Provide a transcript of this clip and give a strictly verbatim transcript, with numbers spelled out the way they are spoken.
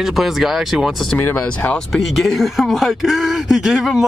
Change of plans, the guy actually wants us to meet him at his house, but he gave him like, he gave him